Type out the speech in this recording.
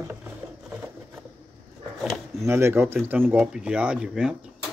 Não é legal tentando golpe de ar, de vento.